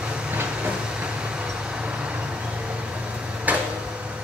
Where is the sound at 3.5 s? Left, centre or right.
Right.